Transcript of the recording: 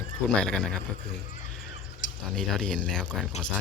พูดใหม่แล้วกันนะครับ ก็คือ ตอนนี้เท่าที่เห็นแล้วการก่อสร้าง